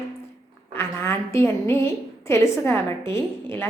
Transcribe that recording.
అలాంటివన్నీ తెలుసు కాబట్టి ఇలా.